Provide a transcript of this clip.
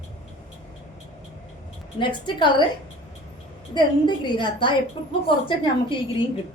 Next colour ഇതെന്ത് ഗ്രീനാത്താ? എപ്പോൾ കുറച്ചൊക്കെ നമുക്ക് ഈ ഗ്രീൻ കിട്ടും.